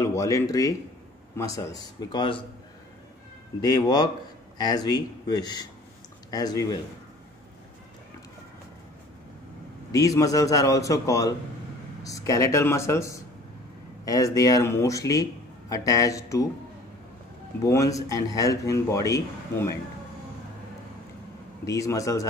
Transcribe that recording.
Voluntary muscles because they work as we wish, as we will. These muscles are also called skeletal muscles as they are mostly attached to bones and help in body movement. These muscles